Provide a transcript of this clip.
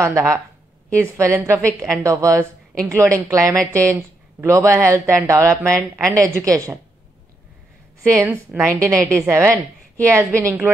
On his philanthropic endeavors, including climate change, global health and development, and education. Since 1987, he has been included.